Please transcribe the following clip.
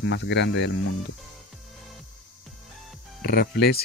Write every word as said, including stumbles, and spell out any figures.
Más grande del mundo. Rafflesia.